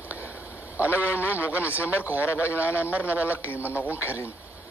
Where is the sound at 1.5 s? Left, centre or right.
Right.